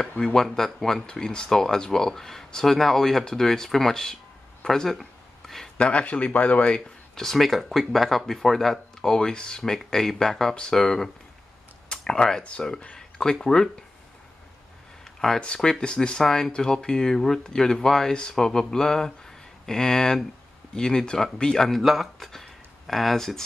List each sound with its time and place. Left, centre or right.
0.2 s speech: centre
5.4 s a sound: centre
5.8 s speech: centre
7.2 s speech: centre
15.0 s speech: centre